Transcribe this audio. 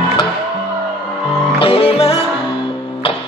Baby, my.